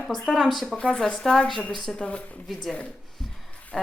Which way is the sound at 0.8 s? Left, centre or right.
Left.